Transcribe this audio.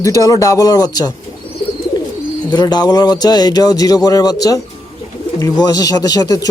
দুটা হলো ডাবলার বাচ্চা, দুটো ডাবলার বাচ্চা, এইটাও জিরো পরের বাচ্চা। বয়সের সাথে সাথে।